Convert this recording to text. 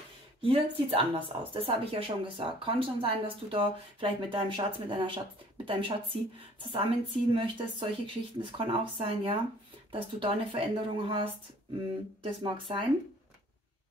Hier sieht's anders aus, das habe ich ja schon gesagt. Kann schon sein, dass du da vielleicht mit deinem Schatz, mit deiner Schatz, mit deinem Schatzi zusammenziehen möchtest. Solche Geschichten, das kann auch sein, ja, dass du da eine Veränderung hast. Das mag sein.